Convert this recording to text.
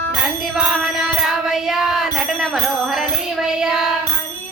నంది వాహన రావయ్యా, నటన మనోహర నీవయ్యా.